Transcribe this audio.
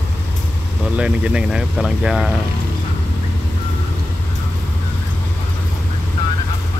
รถเลย171นะครับกำลังจะ